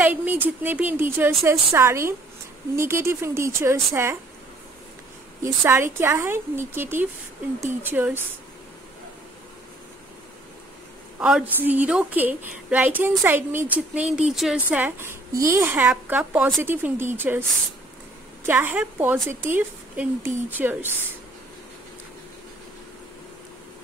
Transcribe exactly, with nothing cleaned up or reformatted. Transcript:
Side में जितने भी इंटीजर्स है सारे निगेटिव इंटीजर्स है। ये सारे क्या है? Negative integers. और जीरो के right hand side में जितने इंटीजर्स है ये है आपका पॉजिटिव इंटीजर्स। क्या है? Positive integers.